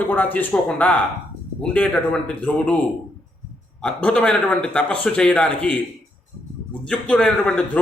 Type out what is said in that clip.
కూడా తీసుకోకుండా ఉండేటటువంటి ధ్రువుడు అద్భుతమైనటువంటి తపస్సు చేయడానికి ఉద్యుక్తుడైనటువంటి.